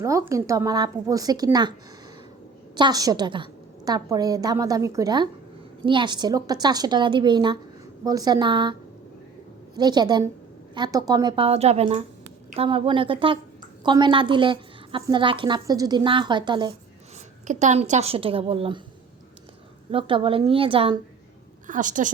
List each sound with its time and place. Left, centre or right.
0.0 s a woman's voice: centre
2.7 s a woman's voice: centre
9.7 s a woman's voice: centre
17.4 s a woman's voice: right
19.9 s a woman's voice: right
21.7 s a woman's voice: right